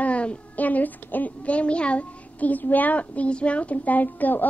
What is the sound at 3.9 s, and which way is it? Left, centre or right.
Speech, left.